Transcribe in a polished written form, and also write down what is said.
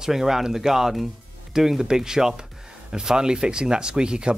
Around in the garden, doing the big shop, and finally fixing that squeaky cupboard.